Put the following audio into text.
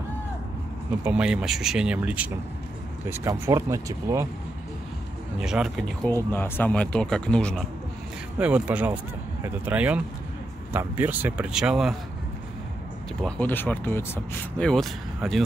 Ну, по моим ощущениям личным. То есть комфортно, тепло, не жарко, не холодно, а самое то, как нужно. Ну и вот, пожалуйста, этот район. Там пирсы, причала, теплоходы швартуются. Ну и вот один